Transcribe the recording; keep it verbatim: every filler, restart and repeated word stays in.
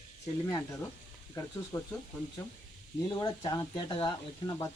చెల్లిమి అంటారు. ఇక్కడ చూసుకోవచ్చు, కొంచెం నీళ్ళు కూడా చాలా తేటగా వచ్చిన.